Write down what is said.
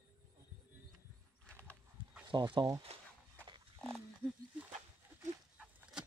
សស។